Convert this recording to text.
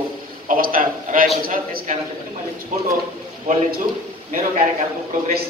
अवस्था रहेको छ। त्यस कारणले पनि मैले छोटो बोल्नेछु। मेरो कार्यकालको प्रोग्रेस।